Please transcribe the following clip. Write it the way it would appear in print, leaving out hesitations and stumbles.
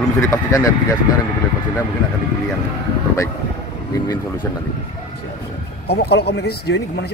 Belum bisa dipastikan dari tiga senior yang dipilih Coach Indra, mungkin akan dipilih yang terbaik. Win-win solution nanti. Kalau komunikasi sejauh ini gimana sih?